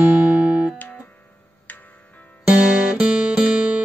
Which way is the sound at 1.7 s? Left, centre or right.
Left.